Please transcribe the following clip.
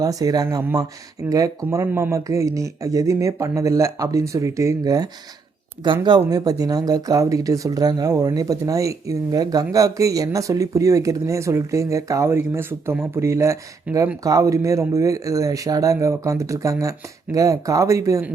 தான் செய்கிறாங்க அம்மா. இங்கே குமரன் மாமாவுக்கு நீ எதுவுமே பண்ணதில்லை அப்படின்னு சொல்லிட்டு இங்கே கங்காவுமே பார்த்தீங்கன்னா இங்கே காவிரி கிட்டே சொல்கிறாங்க. உடனே பார்த்தீங்கன்னா இவங்க கங்காவுக்கு என்ன சொல்லி புரிய வைக்கிறதுனே சொல்லிட்டு இங்கே காவிரிக்குமே சுத்தமாக புரியல. இங்கே காவிரியுமே ரொம்பவே ஷேடாக இங்கே உட்காந்துட்டு இருக்காங்க. இங்கே காவிரி.